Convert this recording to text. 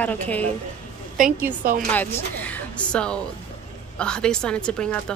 Okay, thank you so much. So they started to bring out the